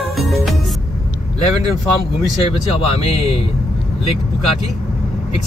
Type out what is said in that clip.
Lavender farm घुमिसकेपछि अब हामी lake पुकाकी।